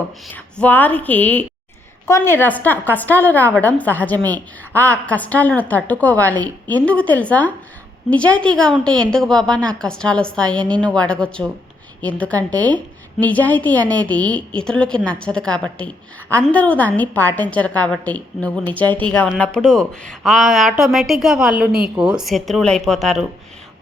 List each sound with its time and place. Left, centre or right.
0.3 s a woman's voice: centre